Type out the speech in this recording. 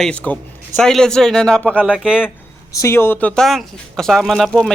Scope. Silencer na napakalaki, CO2 tank, kasama na po may